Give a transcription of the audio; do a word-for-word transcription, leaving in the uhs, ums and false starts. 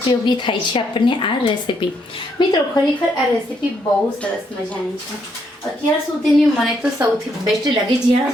ઉપયોગી થાય છે આપણને આ રેસીપી. મિત્રો, ખરેખર આ રેસીપી બહુ સરસ મજાની છે. અત્યાર સુધીની મને તો સૌથી બેસ્ટ લાગી. જ્યાં.